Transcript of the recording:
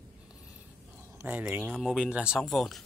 Đây điện mô pin ra 6V.